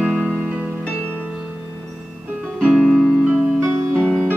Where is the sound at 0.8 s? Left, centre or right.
Centre.